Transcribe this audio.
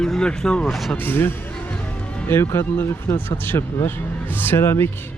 Ürünler falan var, satılıyor. Ev kadınları falan satış yapıyorlar. Seramik.